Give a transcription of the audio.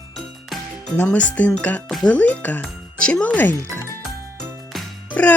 Намистинка велика чи маленька?